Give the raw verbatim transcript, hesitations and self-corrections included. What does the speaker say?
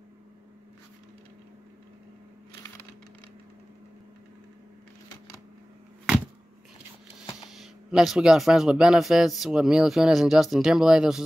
Next, we got Friends with Benefits with Mila Kunis and Justin Timberlake. This was